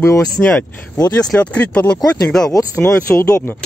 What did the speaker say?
Его снять. Вот если открыть подлокотник, да, вот становится удобно.